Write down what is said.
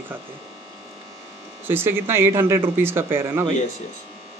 दिखाते हैं। सो इसका कितना 800 रुपीज़ का पेयर है ना भाई? यस।